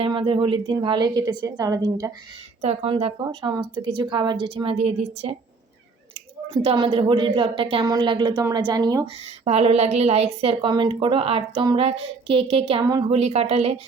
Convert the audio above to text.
আমাদের হোলির দিন ভালোই কেটেছে সারাদিনটা। তো এখন দেখো সমস্ত কিছু খাবার জেঠিমা দিয়ে দিচ্ছে। তো আমাদের হোলির ব্লগটা কেমন লাগলো তোমরা জানিও, ভালো লাগলে like share comment করো। আর তোমরা কে কে কেমন হোলি কাটালে।